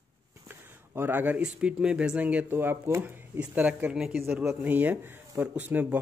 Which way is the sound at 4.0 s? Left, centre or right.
Centre.